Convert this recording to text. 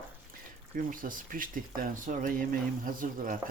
Yumurtası piştikten sonra yemeğim hazırdır arkadaşlar.